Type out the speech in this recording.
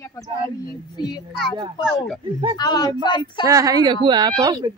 Kwa gari, feel at home. Our first Ah, haingekuwa hapo.